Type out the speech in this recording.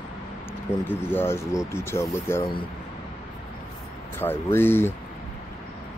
I want to give you guys a little detailed look at them. Kyrie.